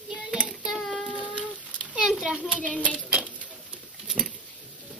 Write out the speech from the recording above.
Violeta. Mientras miren esto.